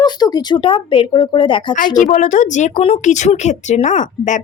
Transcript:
সমস্ত কিছুটা বের করে করে দেখাচ্ছে। আর কি বলতো, যে কোনো কিছুর ক্ষেত্রে না।